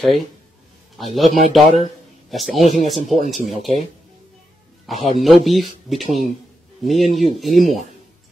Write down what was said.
Okay? I love my daughter. That's the only thing that's important to me, okay? I have no beef between me and you anymore.